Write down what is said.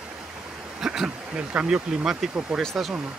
del cambio climático por esta zona.